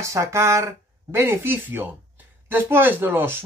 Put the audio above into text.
Sacar beneficio. Después de los